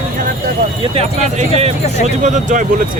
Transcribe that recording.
ইয়েতে আপনার এই যে সজীব জয় বলেছে।